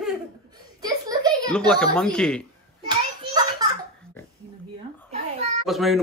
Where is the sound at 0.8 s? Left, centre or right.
Centre.